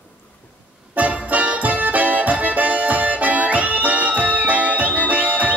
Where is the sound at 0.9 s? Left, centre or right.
Right.